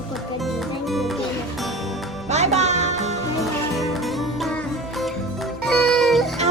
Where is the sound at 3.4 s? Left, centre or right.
Centre.